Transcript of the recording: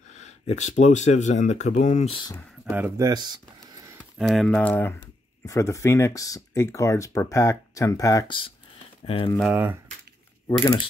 Explosives and the Kabooms out of this. And for the Phoenix, 8 cards per pack, 10 packs. And we're going to